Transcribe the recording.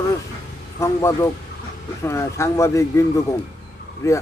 সাংবাদিক বিন্দুগণ, যে।